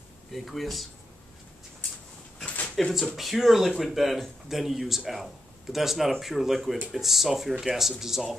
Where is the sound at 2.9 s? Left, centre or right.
Centre.